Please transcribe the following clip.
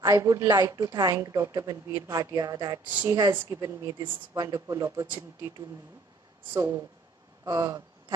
I would like to thank Dr. Manveer Bhatia that she has given me this wonderful opportunity to me. So,